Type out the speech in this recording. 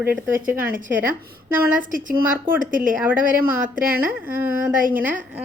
കൂടി എടുത്ത് വെച്ച് കാണിച്ചു തരാം. നമ്മൾ ആ സ്റ്റിച്ചിങ് മാർക്ക് കൊടുത്തില്ലേ, അവിടെ വരെ മാത്രമാണ് അതാ ഇങ്ങനെ.